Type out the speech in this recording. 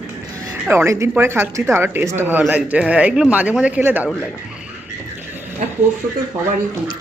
আর অনেকদিন পরে খাচ্ছি তো আরো টেস্টটা ভালো লাগছে। হ্যাঁ, এগুলো মাঝে মাঝে খেলে দারুণ লাগে। আর পোস্ত তো সবারই।